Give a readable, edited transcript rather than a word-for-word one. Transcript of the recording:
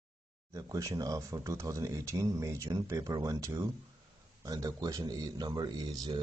The question of 2018 May June paper 1 2, and the question number is